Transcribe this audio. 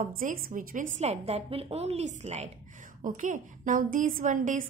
Objects which will slide, that will only slide. Okay, now this one disc.